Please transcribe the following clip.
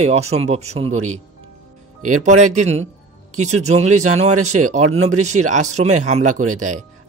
অসম্ভব সুন্দরী। এরপর একদিন কিছু জঙ্গলি জানোয়ার এসে অর্ণব ঋষির আশ্রমে হামলা করে দেয়।